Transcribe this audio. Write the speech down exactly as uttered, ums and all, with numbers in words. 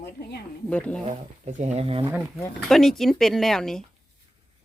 เบิดแล้ว ไปสิให้อาหารมัน ตัวนี้กินเป็นแล้วนี่